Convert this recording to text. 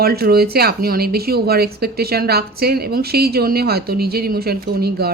রয়েছে, আপনি অনেক বেশি ওভার এক্সপেকটেশন রাখছেন এবং সেই জন্যে হয়তো নিজের ইমোশনকে উনি গার্ড।